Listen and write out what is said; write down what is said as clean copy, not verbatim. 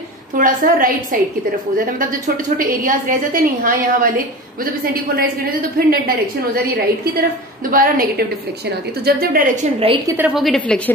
थोड़ा सा right side की तरफ हो जाता है। मतलब जो छोटे छोटे एरियाज रह जाते हैं ना यहाँ यहाँ वाले, वो जब इसने डीपोलराइज करने थे तो फिर नेट डायरेक्शन हो जाती है राइट की तरफ, दोबारा नेगेटिव डिफ्लेक्शन आती है। तो जब जब डायरेक्शन राइट की तरफ होगी, डिफ्लेक्शन।